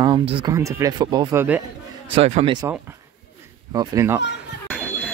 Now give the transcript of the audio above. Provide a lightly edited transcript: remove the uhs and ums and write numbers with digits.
I'm just going to play football for a bit. Sorry if I miss out. Hopefully not.